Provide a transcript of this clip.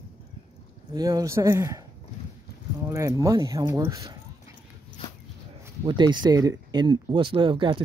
You know what I'm saying? All that money I'm worth. What they said in What's Love Got to